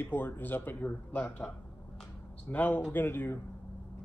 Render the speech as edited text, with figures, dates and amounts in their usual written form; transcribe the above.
Port is up at your laptop. So now what we're going to do